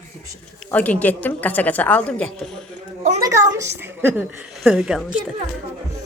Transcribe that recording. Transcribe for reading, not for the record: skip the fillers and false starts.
O gün getdim, qaça-qaça aldım, getdim. Onda qalmıştı. Qalmışdı.